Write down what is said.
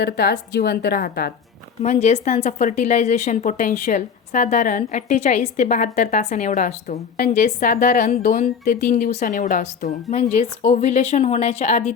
तास जिवंत राहतात. म्हणजेच त्यांचा फर्टिलायझेशन पोटेन्शियल साधारण 48 ते 72 तासांएवढा असतो, म्हणजेच साधारण 2 ते 3 दिवसांएवढा असतो. म्हणजेच ओव्ह्युलेशन होण्याच्या आधी.